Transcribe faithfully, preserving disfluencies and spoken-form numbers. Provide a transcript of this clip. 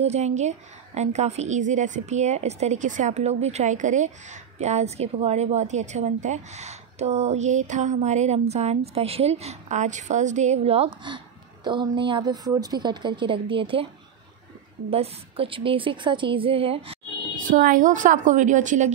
हो जाएंगे। एंड काफ़ी इजी रेसिपी है, इस तरीके से आप लोग भी ट्राई करें। प्याज के पकौड़े बहुत ही अच्छा बनता है। तो ये था हमारे रमज़ान स्पेशल आज first day vlog. तो हमने यहाँ पे फ्रूट्स भी कट करके रख दिए थे, बस कुछ बेसिक सा चीज़ें हैं। सो I hope आपको वीडियो अच्छी लगी।